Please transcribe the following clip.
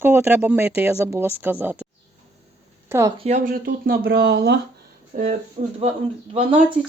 Кого треба мити, я забула сказати. Так, я вже тут набрала 12.